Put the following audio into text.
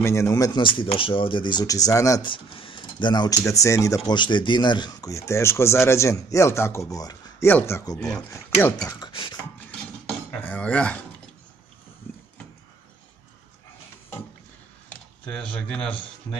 Primenjene umetnosti, došao je ovde da izuči zanat, da nauči da ceni i da poštuje dinar koji je teško zarađen. Jel tako, Bor? Jel tako, Bor? Jel tako? Evo ga. Težak dinar ne.